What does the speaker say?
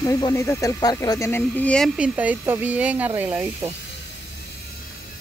Muy bonito está el parque, lo tienen bien pintadito, bien arregladito.